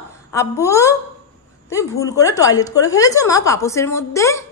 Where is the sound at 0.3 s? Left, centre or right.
Centre.